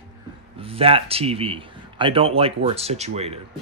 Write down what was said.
That TV. I don't like where it's situated.